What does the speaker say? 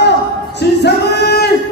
진상을.